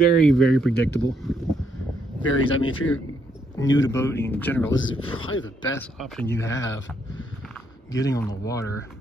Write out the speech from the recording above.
Very, very predictable. Very, I mean, if you're new to boating in general, this is probably the best option you have getting on the water.